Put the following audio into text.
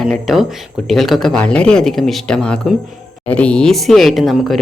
കേട്ടോ. കുട്ടികൾക്കൊക്കെ വളരെയധികം ഇഷ്ടമാകും. വളരെ ഈസി ആയിട്ട് നമുക്കൊരു